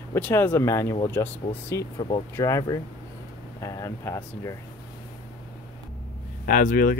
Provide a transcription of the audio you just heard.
which has a manual adjustable seat for both driver and passenger. As we look